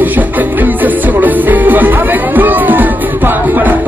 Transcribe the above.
Je t'ai prise sur le fur avec nous.